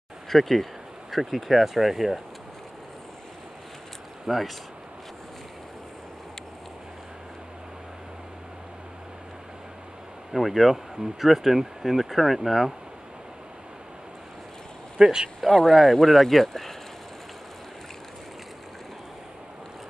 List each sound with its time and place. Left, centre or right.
0.3 s speech: centre
4.3 s speech: centre
10.3 s speech: centre
15.0 s speech: right
15.7 s speech: centre